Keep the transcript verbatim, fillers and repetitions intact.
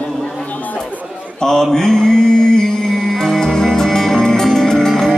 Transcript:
A mí.